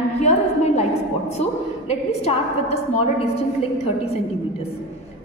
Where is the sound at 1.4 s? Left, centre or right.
Left.